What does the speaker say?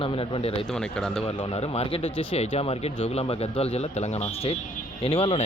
అమ్మినటువంటి రైతు మన ఇక్కడ అందుబాటులో ఉన్నారు. మార్కెట్ వచ్చేసి ఐజా మార్కెట్, జోగులాంబ గద్వాల జిల్లా, తెలంగాణ స్టేట్. ఎన్ని వాళ్ళు?